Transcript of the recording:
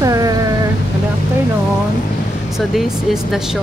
Sir, good afternoon. So this is the show.